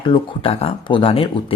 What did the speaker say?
1 লক্ষ টাকা প্রদানের উদ্দেশ্যে।